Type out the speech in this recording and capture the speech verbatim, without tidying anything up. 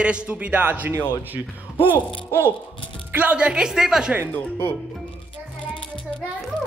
Stupidaggini oggi. Oh, oh, Claudia, che stai facendo? Oh. Sto salendo sopra.